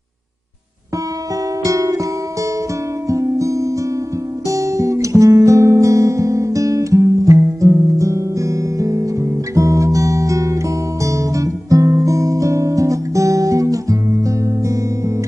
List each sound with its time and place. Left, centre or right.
1.6 s music: right
3.1 s music: right
4.5 s guitar: right